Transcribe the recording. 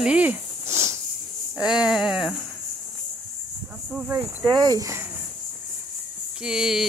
Ali, aproveitei que.